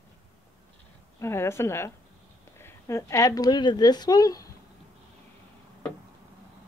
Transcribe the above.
Okay, that's enough. Add blue to this one.